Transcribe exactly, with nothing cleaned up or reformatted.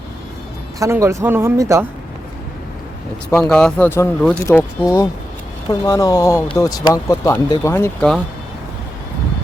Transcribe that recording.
타는 걸 선호합니다. 예, 지방 가서 전 로지도 없고 폴마너도 지방 것도 안 되고 하니까.